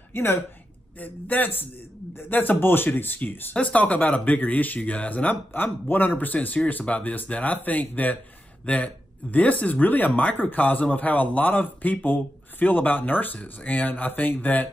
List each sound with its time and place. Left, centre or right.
0.1 s a woman's voice: left
0.9 s speech: left
3.5 s speech: left